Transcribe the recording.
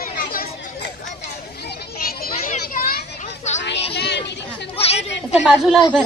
इथे बाजूला उभे.